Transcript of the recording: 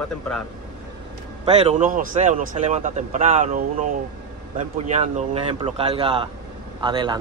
Más temprano. Pero uno josea, uno se levanta temprano, uno va empuñando, un ejemplo, carga adelante.